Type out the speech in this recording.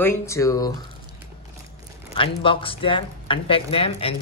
Going to unbox them, unpack them, and